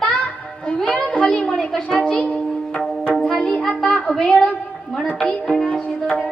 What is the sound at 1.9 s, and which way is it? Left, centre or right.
Music, centre.